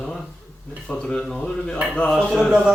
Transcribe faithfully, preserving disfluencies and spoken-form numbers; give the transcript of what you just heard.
Zaman fatura ne olur? Bir daha aşağı. Fatura biraz daha.